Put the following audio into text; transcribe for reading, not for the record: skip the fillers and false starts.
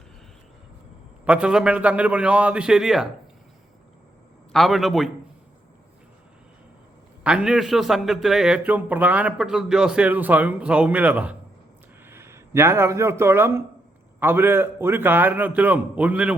പത്രസമ്മേളനത്തിൽ അങ്ങനെ പറഞ്ഞു, അത് ശരിയാ, ആ പെണ്ണ് പോയി. അന്വേഷണ സംഘത്തിലെ ഏറ്റവും പ്രധാനപ്പെട്ട ഉദ്യോഗസ്ഥയായിരുന്നു സൗമ്യലത. ഞാൻ അറിഞ്ഞിടത്തോളം അവർ ഒരു കാരണത്തിലും ഒന്നിനും